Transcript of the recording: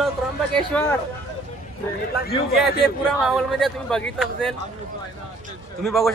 Trimbakeshwar view काय ते पुरा माहोलमध्ये तुम्ही बघितलं असेल, तुम्ही बघू.